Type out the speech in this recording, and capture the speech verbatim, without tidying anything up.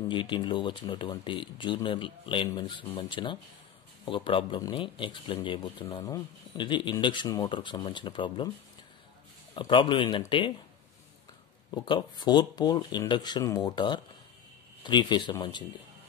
ఎయిటీన్లో వచ్చినటువంటి జూనియర్ లైన్మెన్కి సంబంధించిన ఒక ప్రాబ్లమ్ని ఎక్స్ప్లెయిన్ చేయబోతున్నాను. ఇది ఇండక్షన్ మోటార్కి సంబంధించిన ప్రాబ్లం. ఆ ప్రాబ్లం ఏంటంటే ఒక four pole induction motor three phase సంబంధించింది.